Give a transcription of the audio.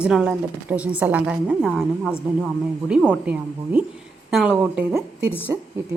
ഇതിനുള്ള എന്റെ പ്രിപ്പറേഷൻസ് എല്ലാം കഴിഞ്ഞ് ഞാനും ഹസ്ബൻഡും അമ്മയും കൂടി വോട്ട് ചെയ്യാൻ പോയി. ഞങ്ങൾ വോട്ട് ചെയ്ത് തിരിച്ച് വീട്ടിൽ.